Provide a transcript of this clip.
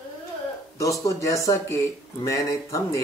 दोस्तों, जैसा कि मैंने थंबनेल